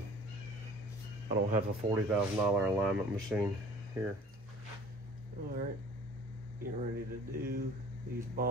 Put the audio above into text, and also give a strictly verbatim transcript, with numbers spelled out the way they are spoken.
I don't have a forty thousand dollar alignment machine here. All right, getting ready to do these balls.